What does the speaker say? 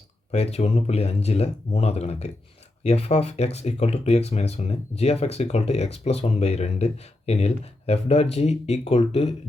பயிற்சி 1.5இல் மூணாவது கணக்கு. F of x equal to 2x minus 1, g of x equal to x plus 1 by 2 எனில் f dot g equal to.